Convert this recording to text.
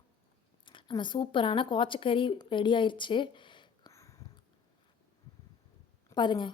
நம்ம சூப்பரான கோச்சக்கறி ரெடி ஆயிடுச்சு பாருங்கள்.